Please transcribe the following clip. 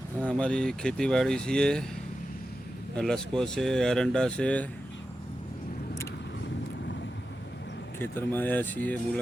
અમારી ખેતીવાડી છીએ, લસકો છે, એરંડા છે. ખેતરમાં આવ્યા છીએ.